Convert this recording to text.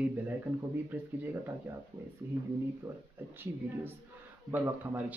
Bell icon को भी press कीजिएगा ताकि आपको ऐसे ही यूनिक और अच्छी वीडियोस बर वक्त हमारे।